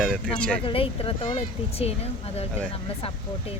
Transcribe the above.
നമ്മളെ ഇത്രത്തോളം എത്തിച്ചതിനും അതുപോലെ തന്നെ നമ്മളെ സപ്പോർട്ട്.